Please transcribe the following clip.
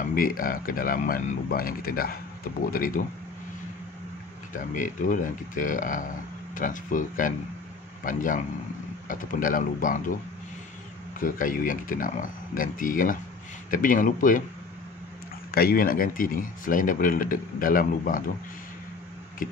Ambil kedalaman lubang yang kita dah tebuk tadi tu. Kita ambil tu dan kita transferkan panjang ataupun dalam lubang tu ke kayu yang kita nak gantikan lah. Tapi jangan lupa ya, kayu yang nak ganti ni selain daripada dalam lubang tu, kita